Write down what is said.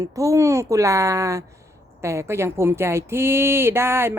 ทุ่งกุลา แต่ก็ยังภูมิใจที่ได้